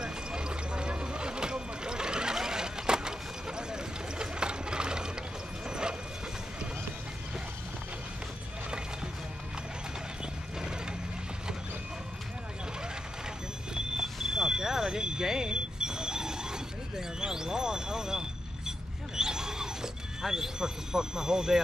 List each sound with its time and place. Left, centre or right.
0.0 s vehicle: right
5.7 s clip-clop: right
8.6 s music: right
10.6 s vehicle: centre
14.0 s smoke detector: centre
19.1 s a sound: centre